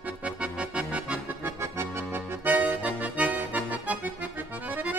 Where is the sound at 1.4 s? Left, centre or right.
Right.